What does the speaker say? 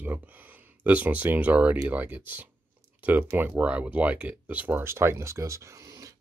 So this one seems already like it's to the point where I would like it as far as tightness goes.